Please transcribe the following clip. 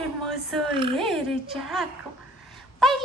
Hermoso eres, Jaco.